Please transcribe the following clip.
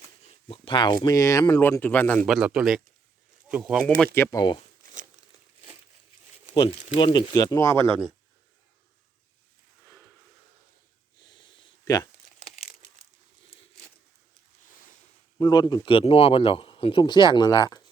บักพร้าวแม่มันหล่นจนว่านั่นเบิดแล้วตัวเล็ก เจ้าของบ่มาเก็บเอา พุ่นหล่นจนเกิดหน่อเบิดแล้วนี่ เพี้ย มันหล่นจนเกิดหน่อเบิดแล้ว อันซุ่มแซงนั่นล่ะ